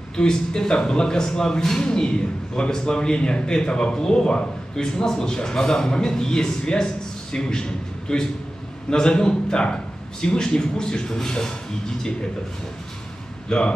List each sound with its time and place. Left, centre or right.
0.1 s a man's voice: centre
13.5 s a man's voice: left